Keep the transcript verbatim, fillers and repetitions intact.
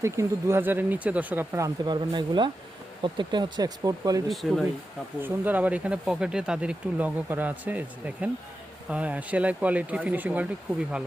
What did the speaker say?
কিন্তু দু হাজারের নিচে দর্শক আপনারা আনতে পারবেন না এগুলা। প্রত্যেকটা হচ্ছে এক্সপোর্ট কোয়ালিটি, খুবই সুন্দর। আবার এখানে পকেটে তাদের একটু লগো করা আছে, দেখেন। সেলাই quality, finishing quality খুবই ভালো।